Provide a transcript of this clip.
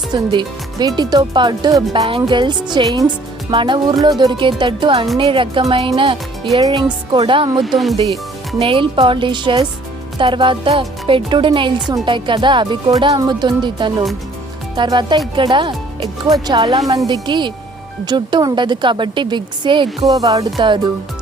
వీటితో పాటు bangles, chains, మన ఊర్లో దొరికేటట్టు అన్ని రకమైన ఇయర్ రింగ్స్ కూడా అమ్ముతుంది. నెయిల్ పాలిషెస్, తర్వాత పెట్టుడు నెయిల్స్ ఉంటాయి కదా, అవి కూడా అమ్ముతుంది తను. తర్వాత ఇక్కడ ఎక్కువ చాలా మందికి జుట్టు ఉండదు కాబట్టి విగ్సే ఎక్కువ వాడుతారు.